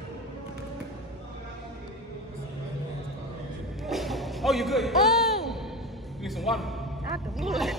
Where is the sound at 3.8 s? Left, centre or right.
Centre.